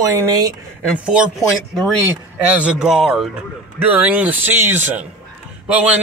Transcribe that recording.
8 and 4.3 as a guard during the season. But when